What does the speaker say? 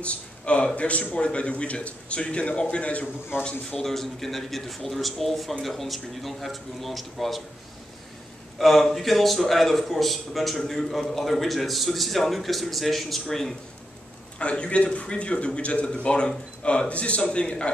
They're supported by the widget. So you can organize your bookmarks in folders and you can navigate the folders all from the home screen. You don't have to go launch the browser. You can also add, of course, a bunch of other widgets. So this is our new customization screen. You get a preview of the widget at the bottom. This is something